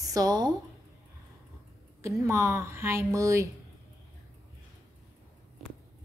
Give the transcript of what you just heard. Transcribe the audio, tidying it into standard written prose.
Số kính mo 20.